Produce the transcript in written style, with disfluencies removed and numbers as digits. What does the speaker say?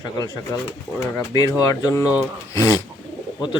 সকাল সকাল ওনারা বের হওয়ার জন্য কত।